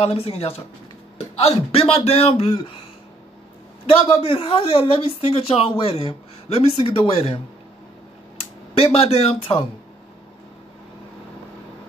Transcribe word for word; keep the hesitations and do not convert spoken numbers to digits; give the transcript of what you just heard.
Let me sing at y'all. I just bit my damn. That might be. Let me sing at y'all wedding. Let me sing at the wedding. Bit my damn tongue.